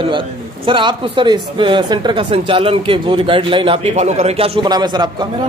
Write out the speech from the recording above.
धन्यवाद सर। आप तो सर इस सेंटर का संचालन के वो गाइडलाइन आप ही फॉलो कर रहे हैं, क्या शुभ नाम है सर आपका? मेरा